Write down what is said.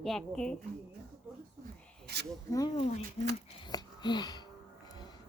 Дякую. Нормально.